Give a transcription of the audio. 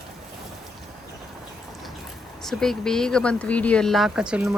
So ಬೇಗ ಬೇಗ ಬಂತು ವಿಡಿಯೋ ಎಲ್ಲ ಹಾಕ ಚೆಲ್ಲು.